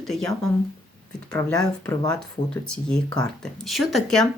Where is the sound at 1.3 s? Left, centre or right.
Centre.